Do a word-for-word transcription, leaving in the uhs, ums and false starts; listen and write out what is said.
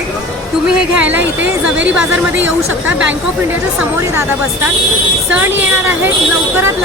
तुम्ही हे घ्यायला इथे झवेरी बाजारमध्ये येऊ शकता. बँक ऑफ इंडियाच्या समोर हे दादा बसतात. सण येणार आहेत लवकरात.